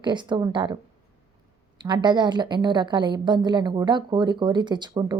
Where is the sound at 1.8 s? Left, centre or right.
Centre.